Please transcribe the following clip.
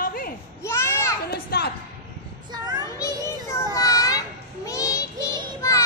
चलो स्टार्ट। सौंधी सुबह मीठी।